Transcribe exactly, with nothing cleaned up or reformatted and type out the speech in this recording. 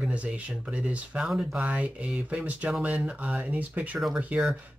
Organization, but it is founded by a famous gentleman, uh, and he's pictured over here.